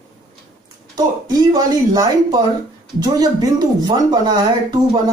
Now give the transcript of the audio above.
तो ई वाली लाइन पर जो ये बिंदु 1 बना है, 2 बना।